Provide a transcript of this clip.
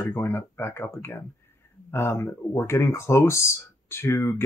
Going up back up again. We're getting close to